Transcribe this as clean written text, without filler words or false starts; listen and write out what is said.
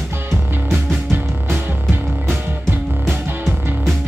(no speech)